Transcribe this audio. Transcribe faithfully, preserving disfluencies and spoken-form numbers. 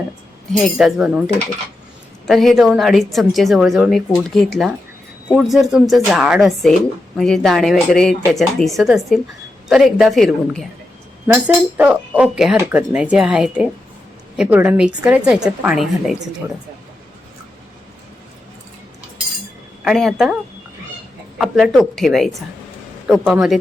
हे एकदाच बनवून ठेवते. तर हे दोन अडीच चमचे जवळजवळ मी कूट घेतला. कूट जर तुमचं जाड असेल, म्हणजे दाणे वगैरे त्याच्यात दिसत असतील तर एकदा फिरवून घ्या, नसेल तर ओके, हरकत नाही, जे आहे ते. हे पूर्ण मिक्स करायचं, ह्याच्यात पाणी घालायचं थोडं. आणि आता आपला टोप ठेवायचा. टोपामध्ये.